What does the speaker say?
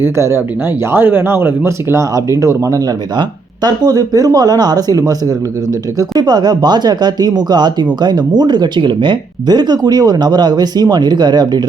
இருக்காரு அப்படின்னா யார் வேணா அவங்கள விமர்சிக்கலாம் அப்படின்ற ஒரு மனநிலைமை தான் தற்போது பெரும்பாலான அரசியல் விமர்சகர்களுக்கு இருந்துட்டு இருக்கு. குறிப்பாக பாஜக, திமுக, அதிமுக இந்த மூன்று கட்சிகளுமே வெறுக்கக்கூடிய ஒரு நபராகவே சீமான் இருக்காரு அப்படின்றது.